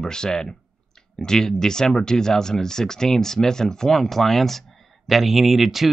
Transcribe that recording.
Said. In December 2016, Smith informed clients that he needed 2